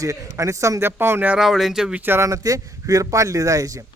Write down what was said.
आणि समजा पाहुण्या रावळ्यांच्या विचारानं ते विहीर पाडली जायचे.